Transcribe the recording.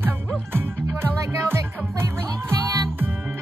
If you want to let go of it completely, you can.